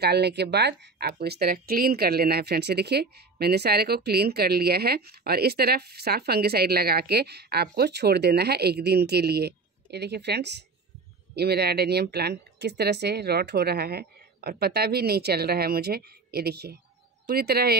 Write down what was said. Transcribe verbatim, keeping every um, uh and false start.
निकालने के बाद आपको इस तरह क्लीन कर लेना है फ्रेंड्स। ये देखिए मैंने सारे को क्लीन कर लिया है और इस तरह साफ फंगिसाइड लगा के आपको छोड़ देना है एक दिन के लिए। ये देखिए फ्रेंड्स, ये मेरा एडेनियम प्लांट किस तरह से रॉट हो रहा है और पता भी नहीं चल रहा है मुझे। ये देखिए पूरी तरह।